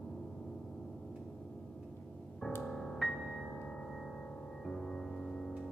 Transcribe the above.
(no speech)